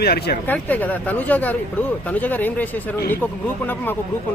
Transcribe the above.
మీద అరిచారు. కరెక్టే కదా. తనుజ గారు, ఇప్పుడు తనుజ గారు ఏం రేస్ చేశారు? నీకు ఒక గ్రూప్ ఉన్నప్పుడు మాకు గ్రూప్.